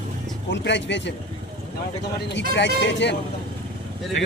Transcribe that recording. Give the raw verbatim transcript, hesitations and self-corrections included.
কোন প্রাইজ পেয়েছেন? কি প্রাইজ পেয়েছেন?